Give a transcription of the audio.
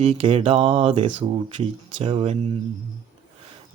കെടാതെ സൂക്ഷിച്ചവൻ.